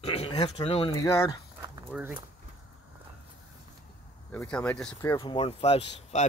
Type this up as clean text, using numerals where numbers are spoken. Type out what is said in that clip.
Afternoon in the yard. Where is he? Every time I disappear for more than five